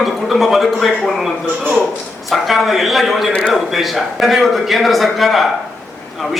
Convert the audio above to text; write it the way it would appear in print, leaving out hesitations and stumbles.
ಒಂದು ಕುಟುಂಬ ಬದುಕಬೇಕು ಅನ್ನುವಂಥದ್ದು ಸರ್ಕಾರದ ಎಲ್ಲ ಯೋಜನೆಗಳ ಉದ್ದೇಶ. ಯಾಕಂದ್ರೆ ಇವತ್ತು ಕೇಂದ್ರ ಸರ್ಕಾರ.